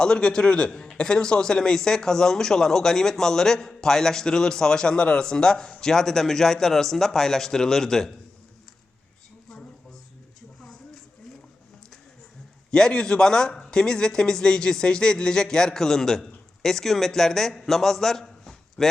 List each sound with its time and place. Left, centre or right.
0.0 s speech: centre
12.7 s speech: centre